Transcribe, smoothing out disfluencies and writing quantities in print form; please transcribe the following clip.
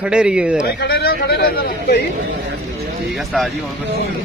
खड़े रहिए इधर। खड़े रहो, खड़े रहो। ठीक है उस्ताद जी, और।